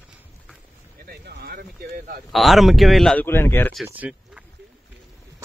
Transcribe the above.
ஆரம்பிக்கவே இல்லை, அதுக்குள்ள எனக்கு இறைச்சிருச்சு.